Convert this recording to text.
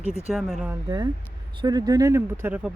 Gideceğim herhalde. Şöyle dönelim bu tarafa.